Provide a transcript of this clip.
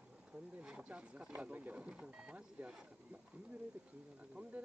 飛んでめっちゃ暑かったんだけど、マジで暑かった。飛んでる間気になる。飛んでる。